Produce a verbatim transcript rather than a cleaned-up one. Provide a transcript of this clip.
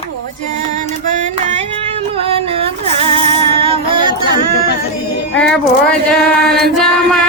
ભોજન બનાવ્યા મન ભાવતા રે. એ ભોજન જમા.